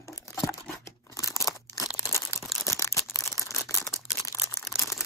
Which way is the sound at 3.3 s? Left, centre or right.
Centre.